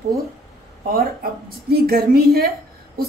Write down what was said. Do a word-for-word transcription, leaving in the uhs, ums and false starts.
और अब जितनी गर्मी है उस।